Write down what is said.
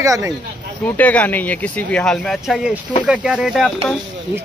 नहीं, टूटेगा नहीं है किसी भी हाल में। अच्छा, ये स्टूल का क्या रेट है आपका?